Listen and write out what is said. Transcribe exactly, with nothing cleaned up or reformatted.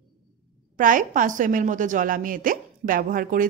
প্রায় পাঁচশো এমএল মতো জল আমি এতে ব্যবহার করে।